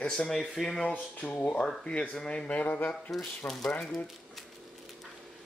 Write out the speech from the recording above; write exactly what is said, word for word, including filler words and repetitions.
S M A females to R P S M A male adapters from Banggood.